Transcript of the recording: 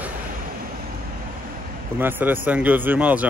Bu Mercedes'ten gözlüğümü alacağım.